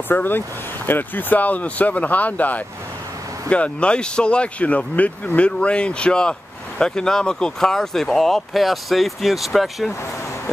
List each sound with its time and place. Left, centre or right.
0.1 s speech: left; by 9.8 s centre